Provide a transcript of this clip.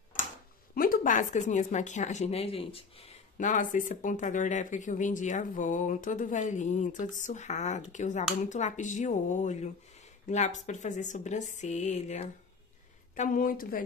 Muito básica as minhas maquiagens, né, gente? Nossa, esse apontador da época que eu vendia Avon, todo velhinho, todo surrado, que eu usava muito lápis de olho, lápis pra fazer sobrancelha. Tá muito velhinho.